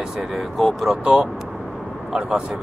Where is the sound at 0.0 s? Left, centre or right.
Centre.